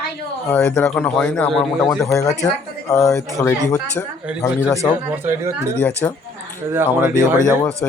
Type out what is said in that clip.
এদের এখনো হয়নি, আমার মোটামুটি হয়ে গেছে। সব রেডি হচ্ছে, ভাগ্নিরা সব রেডি আছে। আমরা বিয়ে বাড়ি যাবো।